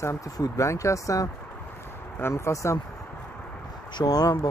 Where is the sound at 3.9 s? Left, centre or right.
Left.